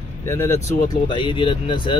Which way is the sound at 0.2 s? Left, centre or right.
Centre.